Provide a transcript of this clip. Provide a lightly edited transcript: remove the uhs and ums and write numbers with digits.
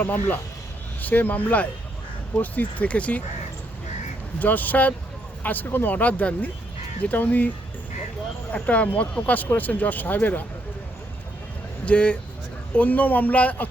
মামলা, সে মামলায় উপস্থিত থেকেছি। জজ সাহেব আজকে কোনো অর্ডার দেননি, যেটা উনি একটা মত প্রকাশ করেছেন জজ সাহেবেরা যে অন্য মামলায়।